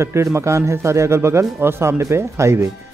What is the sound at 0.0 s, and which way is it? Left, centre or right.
Speech, right.